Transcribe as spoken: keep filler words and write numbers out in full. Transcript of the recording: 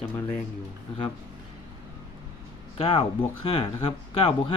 จะมาแรงอยู่นะครับ เก้าบวกห้านะครับเก้าบวก